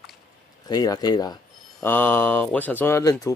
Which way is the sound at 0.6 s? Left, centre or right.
Centre.